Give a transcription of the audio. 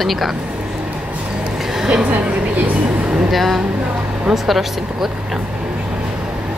Никак. Я не знаю, где это есть. Да. У нас хорошая сегодня погодка прям.